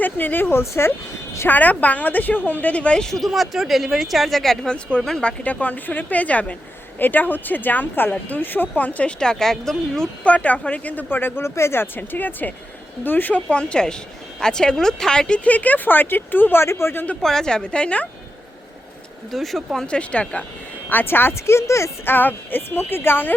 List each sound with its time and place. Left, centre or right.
0.0 s speech: left
1.5 s speech: centre
10.2 s a woman's voice: centre
17.2 s a woman's voice: centre
19.3 s speech: centre
20.0 s a woman's voice: centre
20.9 s speech: left